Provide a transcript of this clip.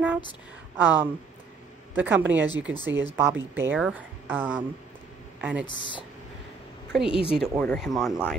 Pronounced. The company, as you can see, is Bobbi Bear, and it's pretty easy to order him online.